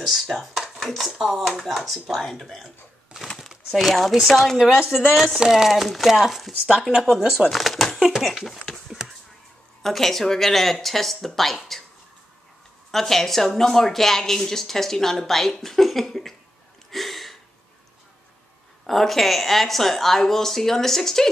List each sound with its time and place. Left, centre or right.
0.4 s speech: centre
9.8 s speech: centre
12.9 s speech: centre
16.9 s a sound: centre
18.9 s speech: centre